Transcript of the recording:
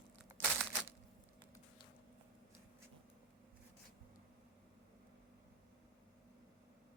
(no speech)